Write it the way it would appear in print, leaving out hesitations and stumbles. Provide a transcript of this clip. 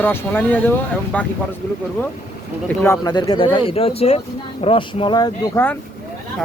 রসমালাই নিয়ে যাবো এবং বাকি খরচগুলো করব। একটু আপনাদেরকে দেখাই। এটা হচ্ছে রসমলাইয়ের দোকান।